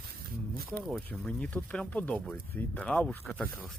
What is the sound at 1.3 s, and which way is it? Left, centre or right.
Speech, centre.